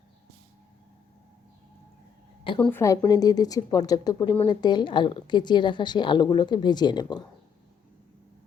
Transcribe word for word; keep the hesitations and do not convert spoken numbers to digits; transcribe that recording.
এখন ফ্রাই প্যানে দিয়ে দিচ্ছি পর্যাপ্ত পরিমাণে তেল আর কেচিয়ে রাখা সেই আলুগুলোকে ভেজিয়ে নেব।